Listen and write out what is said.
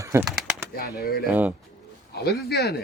Yani öyle. Ha. Alırız yani.